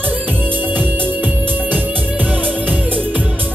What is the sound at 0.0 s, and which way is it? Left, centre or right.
Music, right.